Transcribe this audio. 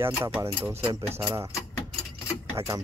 Llanta para entonces empezar a cambiar.